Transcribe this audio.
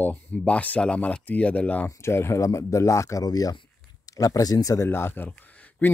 bassa la malattia cioè dell'acaro, via, la presenza dell'acaro. Quindi.